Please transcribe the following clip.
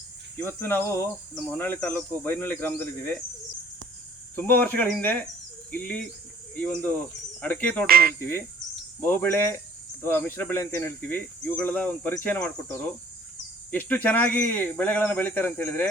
ಇವತ್ತು ನಾವು ನಮ್ಮ ಹೊನ್ನಾಳಿ ತಾಲೂಕು ಬೈನಹಳ್ಳಿ ಗ್ರಾಮದಲ್ಲಿದ್ದೀವಿ. ತುಂಬ ವರ್ಷಗಳ ಹಿಂದೆ ಇಲ್ಲಿ ಈ ಒಂದು ಅಡಿಕೆ ತೋಟವನ್ನು ಹೇಳ್ತೀವಿ, ಬಹುಬೆಳೆ ಅಥವಾ ಮಿಶ್ರ ಬೆಳೆ ಅಂತ ಏನು ಹೇಳ್ತೀವಿ, ಇವುಗಳೆಲ್ಲ ಒಂದು ಪರಿಚಯನ ಮಾಡಿಕೊಟ್ಟವರು. ಎಷ್ಟು ಚೆನ್ನಾಗಿ ಬೆಳೆಗಳನ್ನು ಬೆಳೀತಾರೆ ಅಂತ ಹೇಳಿದರೆ.